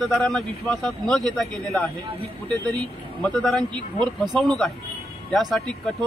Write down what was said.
मतदारांना विश्वासात न घेता केलेला आहे. ही कुठेतरी मतदारांची घोर फसवणूक आहे. यासाठी कठोर.